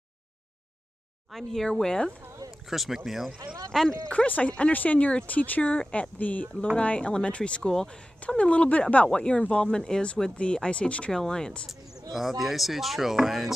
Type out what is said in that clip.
I'm here with Chris McNeil. And Chris, I understand you're a teacher at the Lodi Elementary School. Tell me a little bit about what your involvement is with the Ice Age Trail Alliance. The Ice Age Trail Alliance